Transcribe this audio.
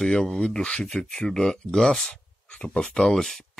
Я выдушить отсюда газ, чтобы осталось.